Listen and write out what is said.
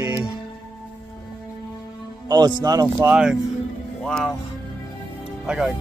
Oh, it's 9:05. Wow. I got